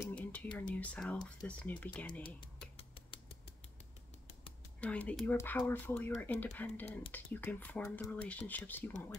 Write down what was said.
Into your new self, this new beginning. Knowing that you are powerful, you are independent, you can form the relationships you want with.